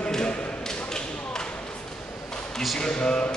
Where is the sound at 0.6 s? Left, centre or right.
Centre.